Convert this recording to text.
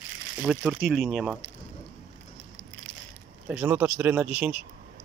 Jakby tortilli nie ma. Także nota 4 na 10.